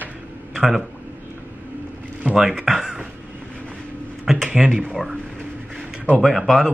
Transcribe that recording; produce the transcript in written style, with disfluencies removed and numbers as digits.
Kind of like a candy bar. Oh, but yeah, by the